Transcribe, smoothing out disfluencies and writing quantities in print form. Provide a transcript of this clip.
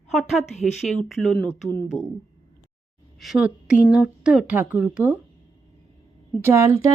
হঠাৎ হেসে উঠল নতুন বউ। সত্যি নোট তো ঠাকুরপো? জালটা।